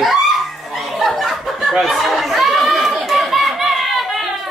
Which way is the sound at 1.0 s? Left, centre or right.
Centre.